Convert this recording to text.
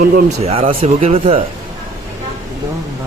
কমছে? আর আছে বুকের ব্যথা?